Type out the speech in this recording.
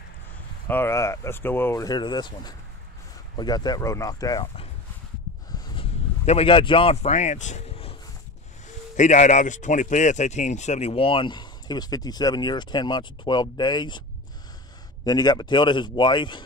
All right, let's go over here to this one. We got that row knocked out. Then we got John Frantz. He died August 25th, 1871. He was 57 years, 10 months, and 12 days. Then you got Matilda, his wife.